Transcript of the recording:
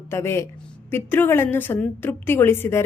ಪಿತೃಗಳನ್ನು ಸಂತೃಪ್ತಿಗೊಳಿಸಿದರೆ.